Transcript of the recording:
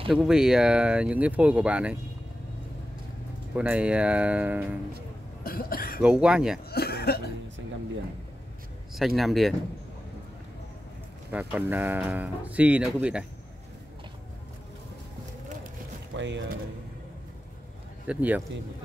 Thưa quý vị, những cái phôi của bạn ấy, phôi này gấu quá nhỉ. Xanh Nam Điền. Xanh Nam Điền. Và còn si nữa quý vị này. Quay rất nhiều.